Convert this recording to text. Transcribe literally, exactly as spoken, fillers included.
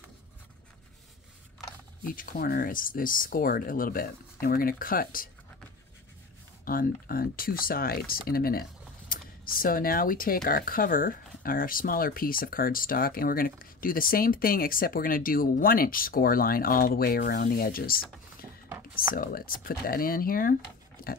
Each corner is, is scored a little bit, and we're gonna cut on, on two sides in a minute. So now we take our cover, our smaller piece of cardstock, and we're gonna do the same thing, except we're gonna do a one inch score line all the way around the edges. So let's put that in here at